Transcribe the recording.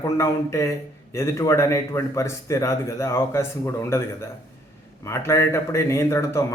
అనకుండా ఉంటే ఎదుటివాడు అనేటువంటి పరిస్థితి రాదు కదా, అవకాశం కూడా ఉండదు కదా. మాట్లాడేటప్పుడే నియంత్రణతో.